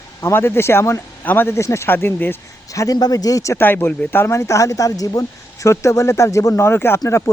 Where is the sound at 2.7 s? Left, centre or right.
Left.